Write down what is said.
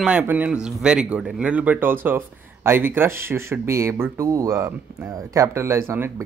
In my opinion, is very good. And a little bit also of Ivy Crush, you should be able to capitalize on it.